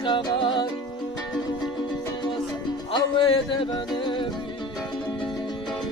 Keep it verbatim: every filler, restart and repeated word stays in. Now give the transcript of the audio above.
ავედებნები.